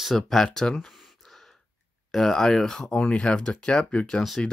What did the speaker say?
Pattern. I only have the cap. You can see